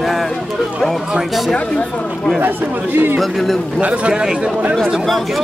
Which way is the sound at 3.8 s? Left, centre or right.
Right.